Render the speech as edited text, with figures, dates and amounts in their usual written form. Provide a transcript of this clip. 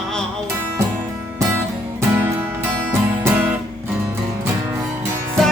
ว